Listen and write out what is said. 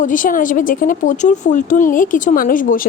Position আসবে যেখানে প্রচুর ফুল টুল নিয়ে কিছু মানুষ বসে।